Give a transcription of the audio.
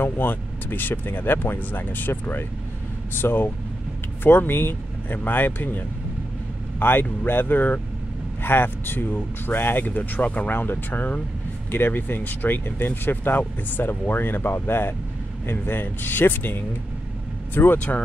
Don't want to be shifting at that point. It's not going to shift right. So for me, in my opinion, I'd rather have to drag the truck around a turn, get everything straight, and then shift out instead of worrying about that and then shifting through a turn.